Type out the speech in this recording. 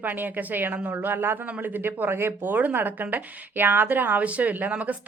പണിയൊക്കെ ചെയ്യണം എന്നുള്ളൂ. അല്ലാതെ നമ്മൾ ഇതിന്റെ പുറകെ എപ്പോഴും നടക്കേണ്ട യാതൊരു ആവശ്യവുമില്ല. നമുക്ക്.